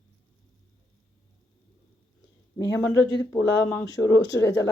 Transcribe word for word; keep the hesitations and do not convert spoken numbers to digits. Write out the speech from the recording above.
মেহমানরা যদি পোলাও, মাংস, রোস্ট, রেজালা।